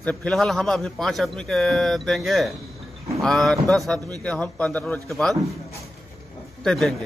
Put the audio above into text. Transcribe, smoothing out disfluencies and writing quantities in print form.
से फिलहाल हम अभी 5 आदमी के देंगे और 10 आदमी के हम 15 रोज के बाद दे देंगे।